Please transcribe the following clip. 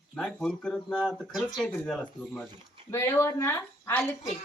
नाही फोन करत ना तर खरंच काहीतरी झालं असतं बघ माझं. वेळेवर ना आले ते.